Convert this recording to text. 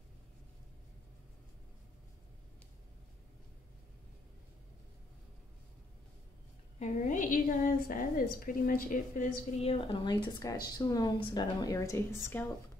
Alright, you guys, that is pretty much it for this video. I don't like to scratch too long so that I don't irritate his scalp.